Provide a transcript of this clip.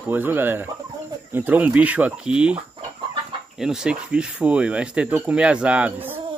Pois, viu, galera? Entrou um bicho aqui. Eu não sei que bicho foi, mas tentou comer as aves.